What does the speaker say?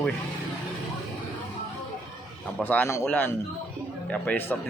Eh. Nabasa ng ulan. Kaya pa-stop.